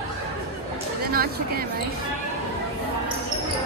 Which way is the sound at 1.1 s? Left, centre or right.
Right.